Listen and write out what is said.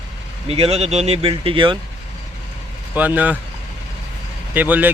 मी गेलो होतो दोन्ही बिल्टी घेऊन, पण ते बोलले.